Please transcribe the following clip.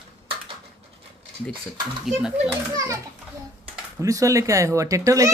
देख सकते हैं कितना खिलौना लेके आए। पुलिस वाले लेके आए हो, ट्रैक्टर लेके।